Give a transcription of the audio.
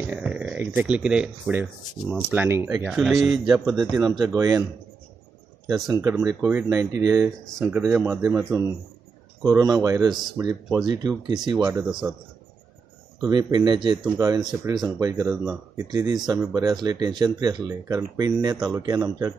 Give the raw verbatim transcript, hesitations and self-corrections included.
Exactly कितें फुडें planning? Actually ज्या पद्दतीन आमच्या गोंयान ह्या संकट म्हणजे कोवीड नायन्टीन हे संकटाच्या माध्यमातून कोरोना व्हायरस म्हणजे पॉझिटीव केसी वाडत आसात. तुमी पेडण्याचे, तुमकां हांवें सेपरेट सांगपाची गरज ना. इतले दीस आमी बरे आसले, टेंशन फ्री आसले, कारण पेडणे तालुक्यान आमच्या.